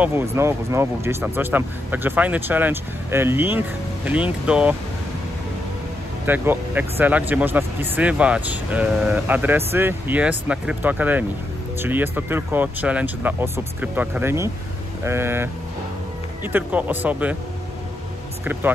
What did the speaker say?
Znowu, znowu, gdzieś tam, coś tam. Także fajny challenge. Link do tego Excela, gdzie można wpisywać adresy, jest na Kryptoakademii. Czyli jest to tylko challenge dla osób z Kryptoakademii i tylko osoby z Krypto.